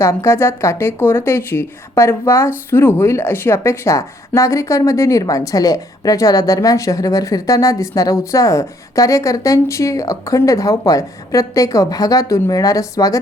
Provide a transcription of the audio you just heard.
कामकाजात काटेकोरतेची पर्वा सुरू होईल अशी अपेक्षा नागरिकांमध्ये निर्माण झाली आहे. प्रचारादरम्यान शहरभर फिरताना दिसणारा उत्साह, कार्यकर्त्यांची अखंड धावपळ, प्रत्येक भागातून मिळणारं स्वागत.